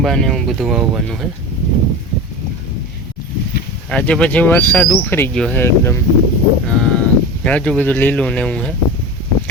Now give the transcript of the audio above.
ને એવું બધું વાવવાનું હે. આજે પછી વરસાદ ઉખરી ગયો છે એકદમ, જાજુ બધું લીલું ને એવું હે.